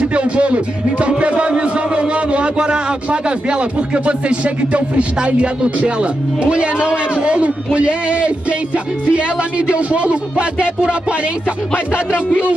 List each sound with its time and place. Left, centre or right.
0.0 s a man's voice: right